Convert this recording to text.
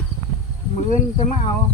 มื้ออื่นจะมาเอา